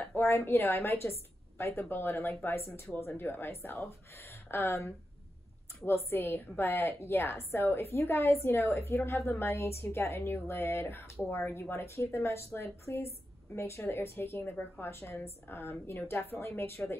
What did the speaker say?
Or I might just bite the bullet and like buy some tools and do it myself. We'll see. But yeah, so if you guys, you know, if you don't have the money to get a new lid or you want to keep the mesh lid, please make sure that you're taking the precautions. You know, definitely make sure that